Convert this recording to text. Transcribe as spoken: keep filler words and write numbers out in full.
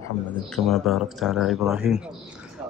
محمد كما باركت على إبراهيم.